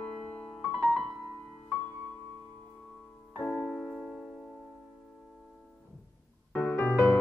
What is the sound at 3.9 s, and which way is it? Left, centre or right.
Music, centre.